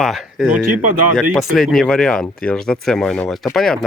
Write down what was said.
Ну, типа, да, як последний доїхати куди. Варіант, я ж за це маю на увазі. Та понятно,